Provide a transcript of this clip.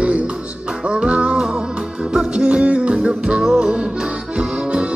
Around the kingdom throne.